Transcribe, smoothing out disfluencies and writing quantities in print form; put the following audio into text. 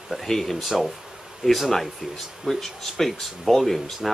that he himself is an atheist, which speaks volumes. Now,